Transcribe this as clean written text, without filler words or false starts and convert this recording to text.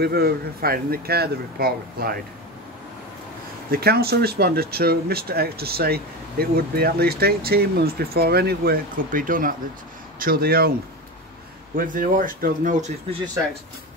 With her providing the care, the report replied. The council responded to Mr X to say it would be at least 18 months before any work could be done to the home. With the watchdog notice, Mrs X